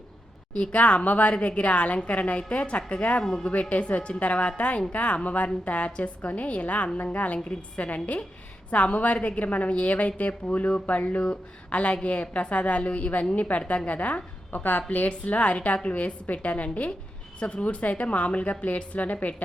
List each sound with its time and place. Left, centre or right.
0.5 s a woman's voice: left